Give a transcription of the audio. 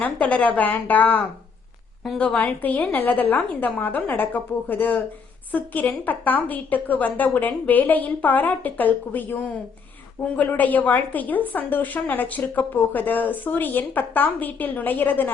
தளர வேண்டாம். உங்க வாழ்க்கையில் நல்லதெல்லாம் இந்த மாதம் நடக்க போகுது. சுக்கிரன் 10ஆம் வீட்டுக்கு வந்தவுடன் வேலையில் பாராட்டுக்கள் குவியும். உங்களுடைய வாழ்க்கையில் சந்தோஷம் நிலைச்சிருக்க போகுது. சூரியன் 10ஆம் வீட்டில் நுழையிறதுனால.